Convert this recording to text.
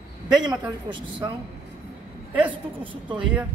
Bem de Material de Construção, Êxito Consultoria.